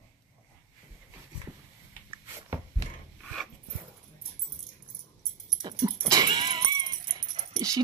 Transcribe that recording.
Is she